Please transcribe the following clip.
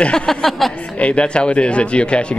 Hey, that's how it is at Geocaching.